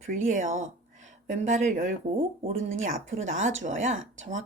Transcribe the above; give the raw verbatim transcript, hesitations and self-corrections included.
불리해요. 왼발을 열고 오른 눈이 앞으로 나와주어야 정확.